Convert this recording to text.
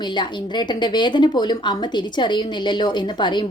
ഇന്ദ്രേട്ടന്റെ വേദന പോലും അമ്മ തിരിച്ചറിയുന്നില്ലല്ലോ എന്ന് പറയുമ്പോൾ.